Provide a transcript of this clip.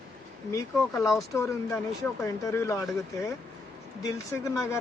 మీకు ఒక love story ఉందనేసి ఒక ఇంటర్వ్యూలో అడిగితే దిల్సుఖ్ నగర్.